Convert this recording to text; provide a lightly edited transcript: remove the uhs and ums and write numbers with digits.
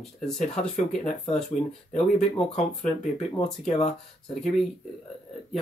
As I said, Huddersfield getting that first win, they'll be a bit more confident, be a bit more together. So they could be,